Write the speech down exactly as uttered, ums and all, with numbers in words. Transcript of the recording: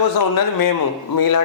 కోసం ఉన్నది మేము. మీలాంటి.